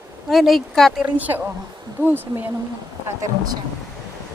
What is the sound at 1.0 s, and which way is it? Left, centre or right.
A woman's voice, right.